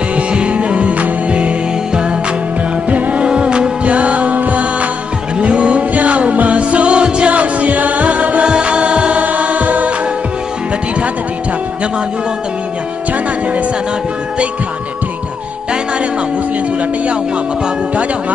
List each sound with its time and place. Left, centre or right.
0.1 s music: right
8.5 s music: right